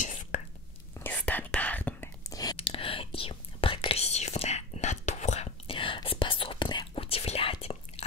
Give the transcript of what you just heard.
Нестандартная и прогрессивная натура, способная удивлять.